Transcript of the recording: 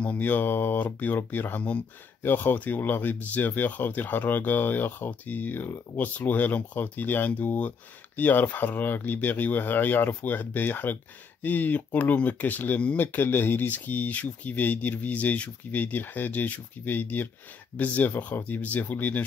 يا ربي وربي يرحمهم يا خوتي، والله غير بزاف يا خوتي الحراقه، يا خوتي وصلوها لهم خوتي. اللي عنده، اللي يعرف حراق، اللي باغي واحد يعرف واحد باه يحرق، يقول له ما كاش، ما كان له risquer، يشوف كيف يدير فيزا، يشوف كيف يدير حاجة، يشوف كيف يدير. بزاف اخوتي بزاف ولينا.